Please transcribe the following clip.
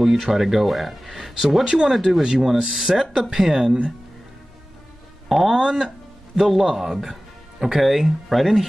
You try to go at. So what you want to do is you want to set the pin on the lug, okay, right in